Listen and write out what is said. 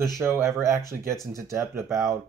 The show ever actually gets into depth about